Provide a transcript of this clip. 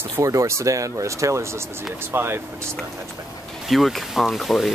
The four-door sedan, whereas Taylor's is the ZX5, which is the hatchback. Buick Enclave.